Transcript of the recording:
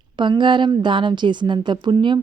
బంగారం దానం చేసినంత పుణ్యం.